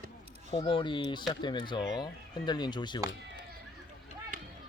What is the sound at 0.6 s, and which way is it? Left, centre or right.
Speech, left.